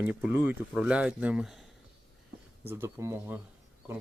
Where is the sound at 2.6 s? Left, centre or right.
Centre.